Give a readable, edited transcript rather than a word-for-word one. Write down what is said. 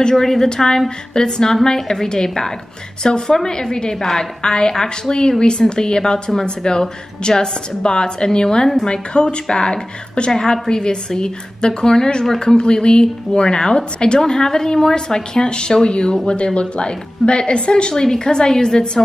Majority of the time, but it's not my everyday bag. So for my everyday bag, I actually recently, about 2 months ago, just bought a new one. My Coach bag, which I had previously, the corners were completely worn out. I don't have it anymore, so I can't show you what they looked like. But essentially, because I used it so